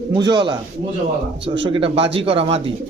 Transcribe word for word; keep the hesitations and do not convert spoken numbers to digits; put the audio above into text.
মুজওয়ালা। মোজাওয়ালা। দর্শক, এটা বাজি করা মাদি।